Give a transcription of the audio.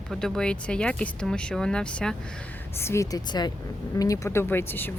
Подобається якість, тому що вона вся світиться. Мені подобається, щоб